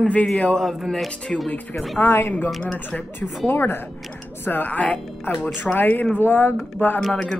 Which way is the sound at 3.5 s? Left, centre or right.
Left.